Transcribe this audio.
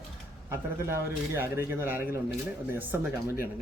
അത്തരത്തിൽ ആ ഒരു വീഡിയോ ആഗ്രഹിക്കുന്നവർ ആരെങ്കിലും ഉണ്ടെങ്കിൽ ഒന്ന് എസ് എന്ന് കമൻറ്റ് ചെയ്യണം.